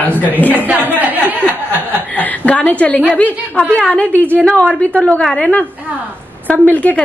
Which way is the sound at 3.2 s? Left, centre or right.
Left.